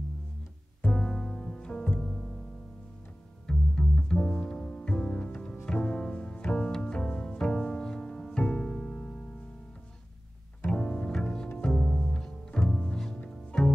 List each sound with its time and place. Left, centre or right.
0.9 s music: centre
2.0 s music: centre
3.4 s music: centre
10.6 s bowed string instrument: centre
11.1 s music: centre